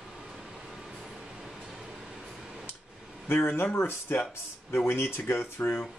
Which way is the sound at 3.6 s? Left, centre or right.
Left.